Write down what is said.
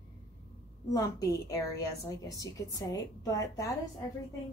Lumpy areas, I guess you could say. But that is everything.